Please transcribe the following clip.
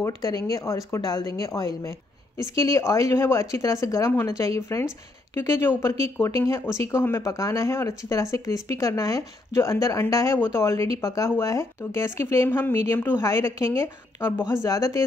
Coat करेंगे और इसको डाल देंगे ऑयल में। इसके लिए ऑयल जो है वो अच्छी तरह से गर्म होना चाहिए फ्रेंड्स, क्योंकि जो ऊपर की कोटिंग है उसी को हमें पकाना है और अच्छी तरह से क्रिस्पी करना है। जो अंदर अंडा है वो तो ऑलरेडी पका हुआ है। तो गैस की फ्लेम हम medium to high रखेंगे और बहुत ज़्यादा तेज़।